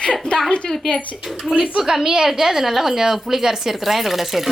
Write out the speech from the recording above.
தாளிச்சு ஊற்றியாச்சு. புளிப்பு கம்மியாக இருக்குது, அது நல்லா கொஞ்சம் புளி கரைச்சி இருக்கிறேன், இதை கூட சேர்த்து.